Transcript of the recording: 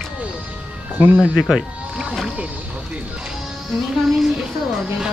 こんなにでかい。見てる。ウミガメに餌をあげら